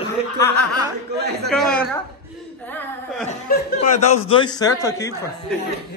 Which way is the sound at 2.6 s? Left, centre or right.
Centre.